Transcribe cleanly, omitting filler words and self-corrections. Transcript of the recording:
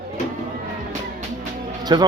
죄송.